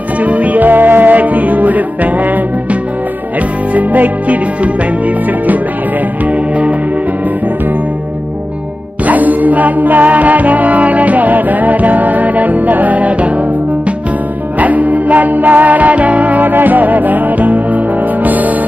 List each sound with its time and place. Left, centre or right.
0.2 s music: right
6.2 s music: right
9.0 s music: right
14.6 s music: right